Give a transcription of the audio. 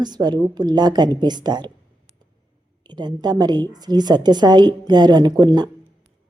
స్వరూపుల్లా కనిపిస్తారు. ఇదంతా మరి శ్రీ సత్యసాయి గారు అనుకున్న.